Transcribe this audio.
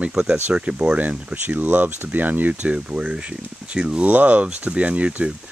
Me put that circuit board in, but she loves to be on YouTube. Where is she? She loves to be on YouTube.